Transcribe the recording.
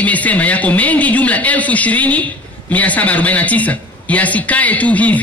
Imesema yako mengi, jumla 20,749 yasikae tu hivi.